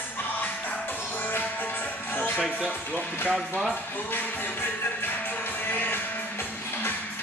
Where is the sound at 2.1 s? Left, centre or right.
Left.